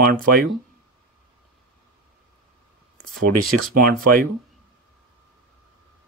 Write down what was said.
5, 46.5.